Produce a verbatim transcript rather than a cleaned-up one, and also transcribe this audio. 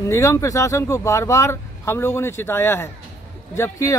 निगम प्रशासन को बार बार हम लोगों ने चिताया है, जबकि।